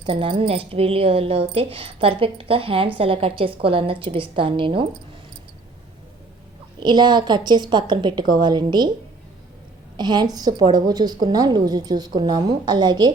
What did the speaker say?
చూపిస్తున్నాను. నెక్స్ట్ వీడియోలో అయితే పర్ఫెక్ట్గా హ్యాండ్స్ ఎలా కట్ చేసుకోవాలన్నది చూపిస్తాను నేను. ఇలా కట్ చేసి పక్కన పెట్టుకోవాలండి. హ్యాండ్స్ పొడవు చూసుకున్నాం, లూజు చూసుకున్నాము. అలాగే.